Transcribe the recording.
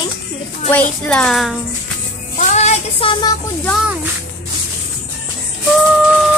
Wait lang. Ay, kasama ko dyan.